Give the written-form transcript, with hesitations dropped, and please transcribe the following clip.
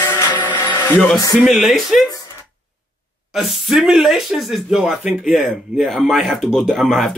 Yo, assimilations? Assimilations is, yo, I think, yeah, I might have to go.